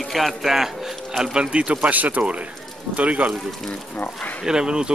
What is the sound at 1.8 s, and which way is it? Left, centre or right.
Speech, right.